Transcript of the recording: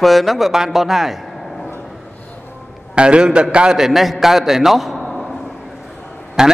ធ្វើហ្នឹងវាបានបុណ្យហើយ។ ហើយរឿងទៅកើតឯនេះកើតឯនោះ។